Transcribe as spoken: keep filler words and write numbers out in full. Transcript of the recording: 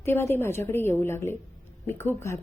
तेव्हा ते माझ्याकडे येऊ लागले. मी खूप घाबरले.